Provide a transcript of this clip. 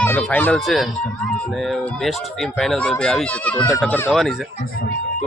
Final છે અને best team final ભાઈ આવી છે, તો જોરદાર ટક્કર થવાની છે. તો.